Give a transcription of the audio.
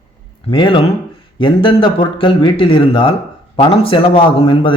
மேலும் எந்தெந்த பொருட்கள் வீட்டில் இருந்தால் பணம் செலவாகும் என்பதை.